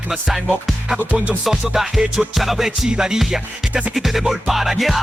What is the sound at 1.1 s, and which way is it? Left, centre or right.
Music, right.